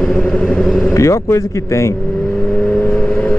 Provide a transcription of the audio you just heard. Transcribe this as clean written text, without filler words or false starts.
Pior coisa que tem.